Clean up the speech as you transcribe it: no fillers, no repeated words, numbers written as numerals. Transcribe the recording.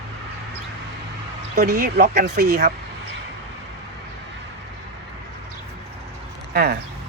ตัวนี้ล็อกกันฟรีครับ